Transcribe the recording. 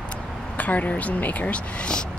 Carders and makers.